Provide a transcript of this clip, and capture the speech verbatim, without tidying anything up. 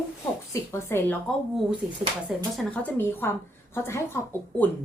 หกสิบเปอร์เซ็นต์แล้วก็วูล สี่สิบเปอร์เซ็นต์เพราะฉะนั้นเขาจะมีความเขาจะให้ความอบอุ่น